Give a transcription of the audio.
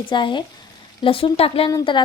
आहे. लसूण टाकल्यानंतर.